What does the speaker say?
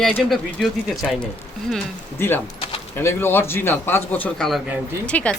এই আইটেমটা ভিডিও দিতে চাই নাই, দিলাম, কেন এগুলো অরিজিনাল, 5 বছর কালার গ্যারান্টি। ঠিক আছে।